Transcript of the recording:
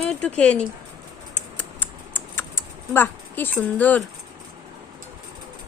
একটু খেয়ে নি। বাহ, কি সুন্দর।